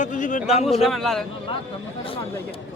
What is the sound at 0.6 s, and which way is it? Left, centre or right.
Speech, centre.